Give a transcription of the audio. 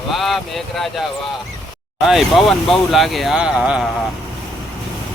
વાહ મેઘરાજા વાહ. હા, પવન બહુ લાગે. હા હા હા.